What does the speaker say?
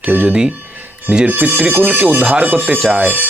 কেউ যদি নিজের পিতৃকুলকে উদ্ধার করতে চায়,